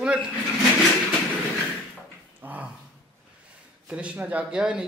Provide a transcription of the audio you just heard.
Minute. हाँ, कृष्णा जाग गया है।